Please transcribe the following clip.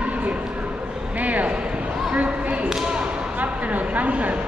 Male, Group B, Optional Thompson.